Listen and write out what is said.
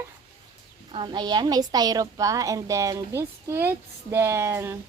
Ayan, may styro pa. And then biscuits. Then,